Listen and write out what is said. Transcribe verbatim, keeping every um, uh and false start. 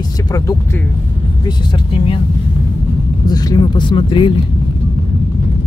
Все продукты, весь ассортимент. Зашли мы, посмотрели.